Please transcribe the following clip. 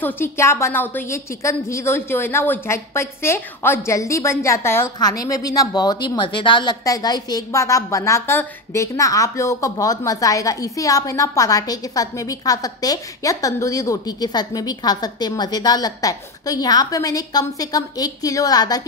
सोची क्या बनाऊँ, तो ये चिकन घी रोस्ट जो है ना वो झटपट से और जल्दी बन जाता है और खाने में भी ना बहुत ही मज़ेदार लगता है। गाइस एक बार आप बनाकर देखना, आप लोगों को बहुत मज़ा आएगा। इसे आप है ना पराठे के साथ में भी खा सकते हैं या तंदूरी रोटी के साथ में भी खा सकते हैं, मज़ेदार लगता है। तो यहाँ पे मैंने कम से कम 1 किलो और आधा।